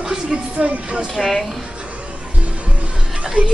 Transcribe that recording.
Okay.